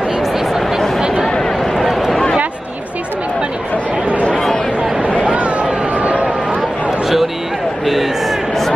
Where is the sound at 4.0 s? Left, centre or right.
Right.